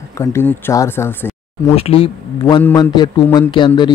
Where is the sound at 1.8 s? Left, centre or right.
Left.